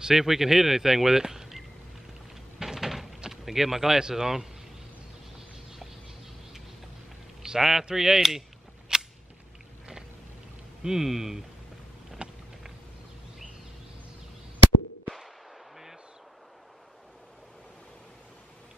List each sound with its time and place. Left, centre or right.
0.0 s speech: centre
2.6 s door: centre
3.3 s speech: centre
7.4 s a man's voice: centre
7.9 s cap gun: centre
10.8 s speech: centre
12.2 s vehicle: right